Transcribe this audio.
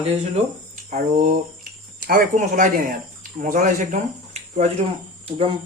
দিছিলোঁ আৰু একো মছলাই দিয়া নাই ইয়াত। মজা লাগিছে একদম পূৰা, যিটো একদম।